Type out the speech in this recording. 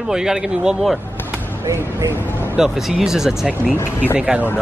More, you got to give me one more. No, because he uses a technique he think I don't know.